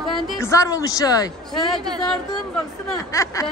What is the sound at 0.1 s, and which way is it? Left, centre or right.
Speech, centre.